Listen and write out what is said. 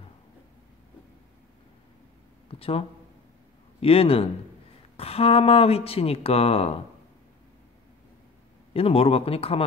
그쵸? 얘는 comma which니까 얘는 뭐로 바꾸니? comma.